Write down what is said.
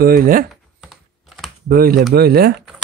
Böyle. Böyle böyle.